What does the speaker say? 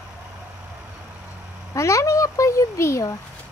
Она меня полюбила.